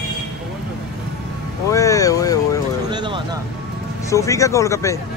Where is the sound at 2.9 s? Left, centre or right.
Centre.